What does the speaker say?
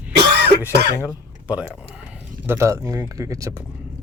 വിശേഷങ്ങൾ പറയാം. ഇതട്ടാ നിങ്ങൾക്ക് കെച്ചപ്പ്.